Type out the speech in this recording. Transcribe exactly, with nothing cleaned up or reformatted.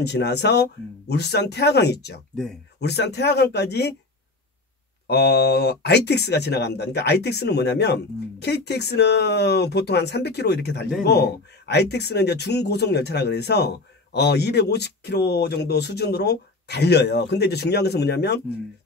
지나서 음. 울산 태화강 있죠. 네. 울산 태화강까지 어, 아이티엑스가 지나갑니다. 그러니까 아이티엑스는 뭐냐면 음. 케이티엑스는 보통 한 삼백 킬로미터 이렇게 달리고 네네. 아이티엑스는 이제 중고속 열차라 그래서 어, 이백오십 킬로미터 정도 수준으로 달려요. 근데 이제 중요한 것은 뭐냐면 음.